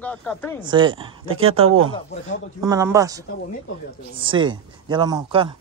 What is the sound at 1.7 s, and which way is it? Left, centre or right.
Speech, right.